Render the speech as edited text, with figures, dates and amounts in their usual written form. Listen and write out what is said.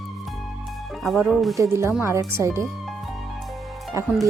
আবারও উল্টে দিলাম আর এক সাইডে। এখন দিয়ে